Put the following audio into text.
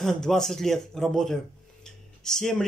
20 лет работаю. 7